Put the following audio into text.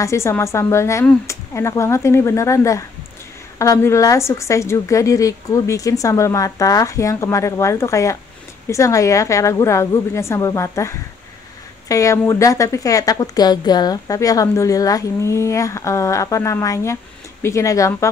Nasi sama sambalnya, enak banget ini beneran dah. Alhamdulillah sukses juga diriku bikin sambal matah. Yang kemarin-kemarin tuh kayak bisa nggak ya, kayak ragu-ragu bikin sambal matah, kayak mudah tapi kayak takut gagal. Tapi alhamdulillah ini bikinnya gampang.